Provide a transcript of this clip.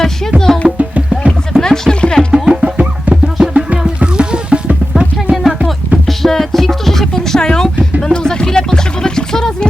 Siedzą w zewnętrznym kręgu, proszę, by miały duże znaczenie na to, że ci, którzy się poruszają, będą za chwilę potrzebować coraz więcej.